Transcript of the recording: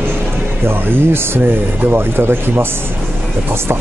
いや、いいっすね。では、いただきます。パスタ。